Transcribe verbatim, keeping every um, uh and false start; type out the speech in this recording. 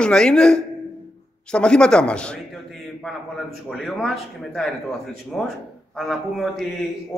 Να είναι στα μαθήματά μας. Εννοείται ότι πάνω απ' όλα είναι το σχολείο μας και μετά είναι το αθλητισμός, αλλά να πούμε ότι